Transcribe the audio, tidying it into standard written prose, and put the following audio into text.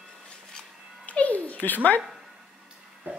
Hey. Die is voor mij.